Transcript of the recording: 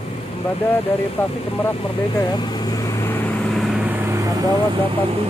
Sembada dari Tasik ke Merak Merdeka ya. Pandawa 87.